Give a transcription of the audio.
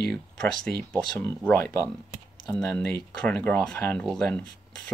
You press the bottom right button, and then the chronograph hand will then